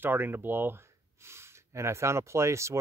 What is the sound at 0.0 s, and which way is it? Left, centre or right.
Speech, right.